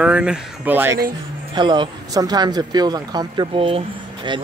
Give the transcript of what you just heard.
But like, hello, sometimes it feels uncomfortable and.